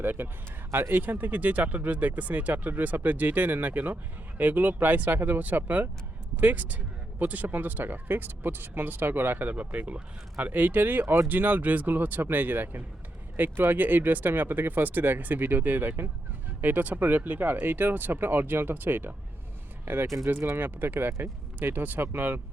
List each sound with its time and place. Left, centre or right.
0.0 s speech: right
20.1 s speech: right
20.6 s speech: right